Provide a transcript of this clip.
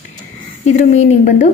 ಇದ್ರ ಮೀನಿಂಗ್ ಬಂದು.